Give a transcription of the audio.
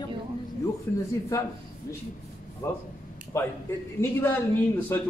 يوقف النزيف فعلا، ماشي خلاص. طيب نيجي بقى لمين؟ لل cyto.